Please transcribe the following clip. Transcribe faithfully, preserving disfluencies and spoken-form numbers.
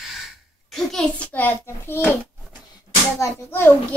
그게 있을 거예요, 어차피. 그래가지고 여기.